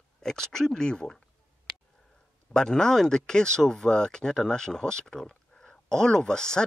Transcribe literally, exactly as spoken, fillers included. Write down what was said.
Extremely evil. But now in the case of uh, Kenyatta National Hospital, all of a sudden,